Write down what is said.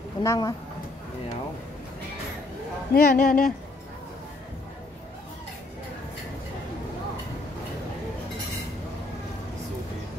มานั่งมา ไม่เอา เนี่ยเนี่ยเนี่ย